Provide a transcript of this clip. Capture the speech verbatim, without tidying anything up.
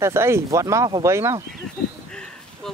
ធ្វើស្អីវត្តមកអ្វីមក។